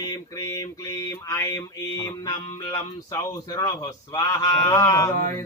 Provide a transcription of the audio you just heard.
Cream క్లీం ఐం ఈం నం లం సౌ శరణభ స్వాహా.